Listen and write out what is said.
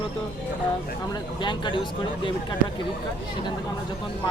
মূলত আমরা bank card use করি, ডেবিট কার্ড বা ক্রেডিট কার্ড। সেখান থেকে আমরা যখন।